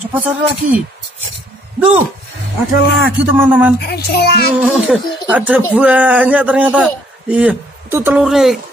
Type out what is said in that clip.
Coba cari lagi. Duh, ada lagi teman-teman. Ada lagi. Ada banyak ternyata. Iya, itu telurnya.